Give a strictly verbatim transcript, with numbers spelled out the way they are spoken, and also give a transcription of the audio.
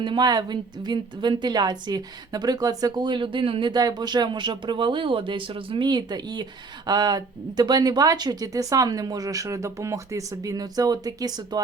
Немає вен- вен- вентиляції. Наприклад, це коли людину, не дай Боже, може, привалило десь, розумієте, і а, тебе не бачать, і ти сам не можеш допомогти собі. Ну, це от такі ситуації.